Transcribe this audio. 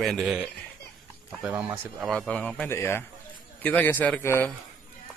Pendek atau memang masih atau memang pendek ya. Kita geser ke.